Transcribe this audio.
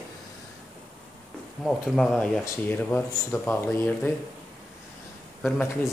Amma oturmağa yaxşı yeri var, üstü də bağlı yerdir. Hörmətli.